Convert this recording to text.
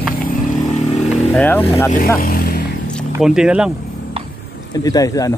Ayan, malapit na. Konti na lang. Hindi tayo sa ano.